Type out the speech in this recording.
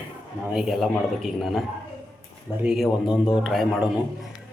ನಾವೀಗೆಲ್ಲ ಮಾಡ್ಬೇಕು ಈಗ ನಾನು. ಬರ್ರಿ, ಈಗ ಒಂದೊಂದು ಟ್ರೈ ಮಾಡೋನು.